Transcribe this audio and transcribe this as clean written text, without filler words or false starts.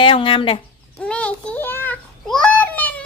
ວ ງາມແລ້ວ. แม่เชียร์ ว้า แม่